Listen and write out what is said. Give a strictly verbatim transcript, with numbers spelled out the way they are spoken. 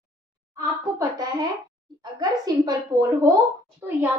आपको पता है कि अगर सिंपल पोल हो तो या।